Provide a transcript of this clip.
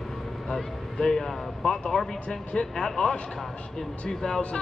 They bought the RV-10 kit at Oshkosh in 2000.